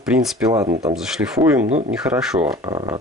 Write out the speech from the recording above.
В принципе, ладно, там зашлифуем, ну, нехорошо.